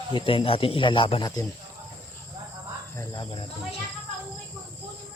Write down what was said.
Ito yung atin, ilalaban natin. Ilalaban natin siya.